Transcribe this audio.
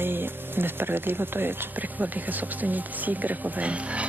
Най-несправедливото е, че прехвърлиха собствените си грехове.